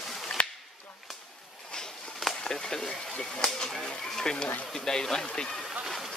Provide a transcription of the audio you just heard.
ទៅឃើញមកទីដីបានតិច។